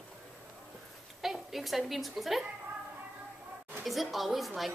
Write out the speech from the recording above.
Hey, are you excited to be in school today? Is it always like